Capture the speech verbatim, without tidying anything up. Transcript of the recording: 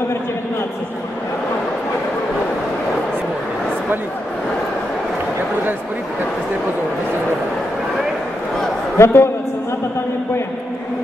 Номер девятнадцать. Спалить. Я предлагаю спалить, как быстрее позор. Готовятся на татами Б.